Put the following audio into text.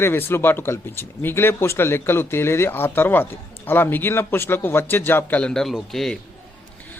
వెసులుబాటు కల్పించింది. మిగిలే పోస్టుల లెక్కలు తేలేది ఆ తర్వాతే. అలా మిగిలిన పోస్టులకు వచ్చే జాబ్ క్యాలెండర్లోకే.